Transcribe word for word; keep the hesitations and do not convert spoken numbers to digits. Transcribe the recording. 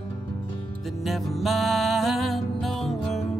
Then never mind, don't worry.